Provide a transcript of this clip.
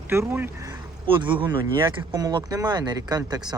Руль. По двигуну ніяких помилок немає, нарікань так само.